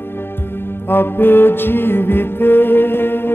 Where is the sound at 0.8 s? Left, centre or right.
Left.